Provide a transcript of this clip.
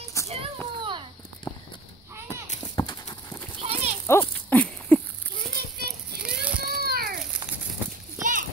Two more. Oh. Two more. Yes.